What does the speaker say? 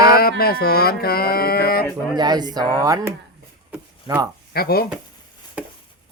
บ แม่สอนครับ คุณยายสอน เนาะ ครับผม